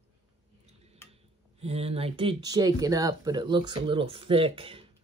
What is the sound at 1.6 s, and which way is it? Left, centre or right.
Speech, centre.